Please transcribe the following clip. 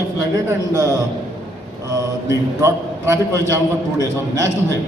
Flooded and the traffic was jammed for 2 days on the national highway.